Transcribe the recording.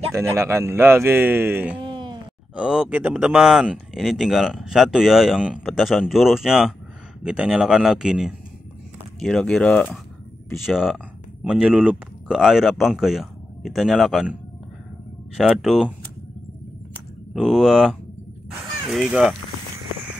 Kita nyalakan lagi. Oke teman-teman, ini tinggal satu ya yang petasan jurusnya. Kita nyalakan lagi nih. Kira-kira bisa menyelulup ke air apa enggak ya? Kita nyalakan. 1, 2, 3.